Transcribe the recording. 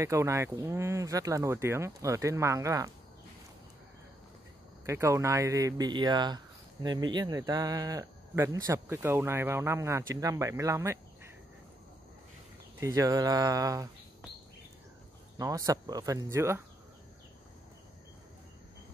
Cái cầu này cũng rất là nổi tiếng ở trên mạng các bạn. Cái cầu này thì bị người Mỹ người ta đánh sập cái cầu này vào năm 1975 ấy. Thì giờ là nó sập ở phần giữa.